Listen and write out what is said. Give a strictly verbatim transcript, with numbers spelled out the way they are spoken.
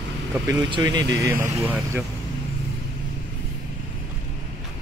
Kopi lucu ini di Maguwoharjo.